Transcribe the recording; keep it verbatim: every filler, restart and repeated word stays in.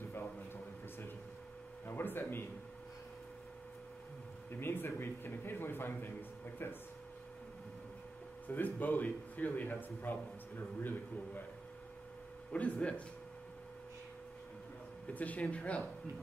Developmental imprecision. Now, what does that mean? It means that we can occasionally find things like this. So this bolete clearly had some problems in a really cool way. What is this? It's a chanterelle.